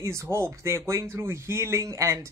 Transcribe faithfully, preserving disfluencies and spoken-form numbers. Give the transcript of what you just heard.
Is hope. They're going through healing and.